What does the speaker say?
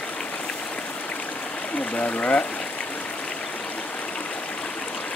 Not a bad rat.